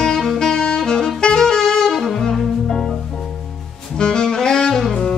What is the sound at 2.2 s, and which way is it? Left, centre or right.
Music, centre.